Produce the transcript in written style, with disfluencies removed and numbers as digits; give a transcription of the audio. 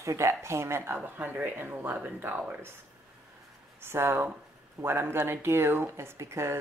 Debt payment of $111. So what I'm going to do is, because